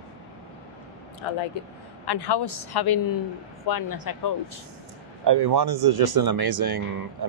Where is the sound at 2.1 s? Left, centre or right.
Left.